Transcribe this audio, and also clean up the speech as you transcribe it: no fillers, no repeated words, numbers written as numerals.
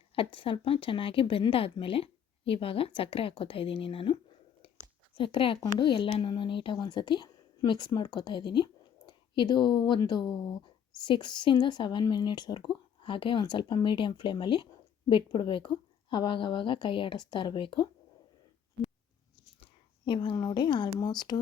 ಅದು ಸ್ವಲ್ಪ ಚೆನ್ನಾಗಿ ಬೆಂದಾದಮೇಲೆ ಇವಾಗ ಸಕ್ಕರೆ ಹಾಕ್ಕೋತಾ ಇದ್ದೀನಿ ನಾನು. ಸಕ್ಕರೆ ಹಾಕ್ಕೊಂಡು ಎಲ್ಲನೂ ನೀಟಾಗಿ ಒಂದು ಸತಿ ಮಿಕ್ಸ್ ಮಾಡ್ಕೋತಾ ಇದ್ದೀನಿ. ಇದು ಒಂದು 6ರಿಂದ 7 ಮಿನಿಟ್ಸ್ವರೆಗೂ ಹಾಗೆ ಒಂದು ಸ್ವಲ್ಪ ಮೀಡಿಯಮ್ ಫ್ಲೇಮಲ್ಲಿ ಬಿಟ್ಬಿಡಬೇಕು. ಆವಾಗವಾಗ ಕೈ ಆಡಿಸ್ತಾ ಇರಬೇಕು. ಇವಾಗ ನೋಡಿ, ಆಲ್ಮೋಸ್ಟು.